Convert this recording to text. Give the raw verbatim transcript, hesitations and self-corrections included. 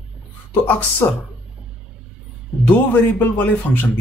तो अक्सर दो वेरिएबल वाले फंक्शन भी।